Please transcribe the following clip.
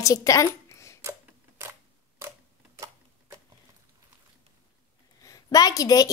Gerçekten. Belki de.